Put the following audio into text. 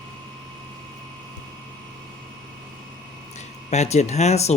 8750